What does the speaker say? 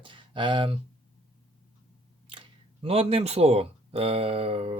Ну, одним словом,